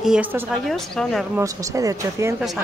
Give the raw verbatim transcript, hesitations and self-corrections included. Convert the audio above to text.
Y estos gallos son hermosos, ¿eh? De ochocientos a